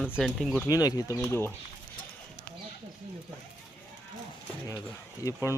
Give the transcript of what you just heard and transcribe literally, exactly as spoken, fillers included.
સેન્ટિંગ ગોઠવી નાખ્યું, તમે જુઓ, એ પણ.